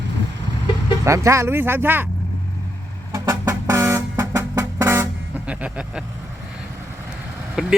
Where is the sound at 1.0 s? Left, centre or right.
Right.